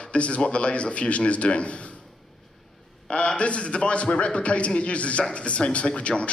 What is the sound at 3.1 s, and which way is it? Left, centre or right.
A man's voice, left.